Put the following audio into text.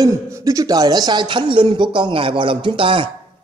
Đức Chúa Trời đã sai Thánh Linh của con Ngài vào lòng chúng ta.